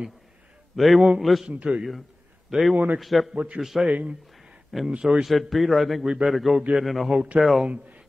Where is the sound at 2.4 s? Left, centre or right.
Centre.